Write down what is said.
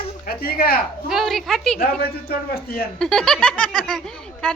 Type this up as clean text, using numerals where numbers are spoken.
खाती का? गौरी खाती. जा बाई, तू तोंड बसती यान.